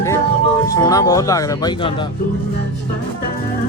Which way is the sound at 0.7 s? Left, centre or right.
Centre.